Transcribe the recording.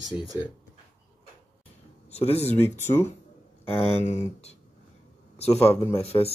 See it here. So this is week 2, and so far I've made my first